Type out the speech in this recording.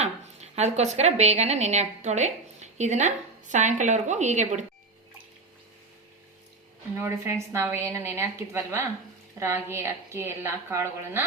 ಅದಕ್ಕೋಸ್ಕರ ಬೇಗನೆ ನೆನೆ ಹಾಕ್ಕೊಳ್ಳಿ. ಇದನ್ನು ಸಾಯಂಕಾಲವರೆಗೂ ಹೀಗೆ ಬಿಡ್ತೀವಿ. ನೋಡಿ ಫ್ರೆಂಡ್ಸ್, ನಾವು ಏನು ನೆನೆ ಹಾಕಿದ್ವಲ್ವಾ ರಾಗಿ, ಅಕ್ಕಿ ಎಲ್ಲ ಕಾಳುಗಳನ್ನ.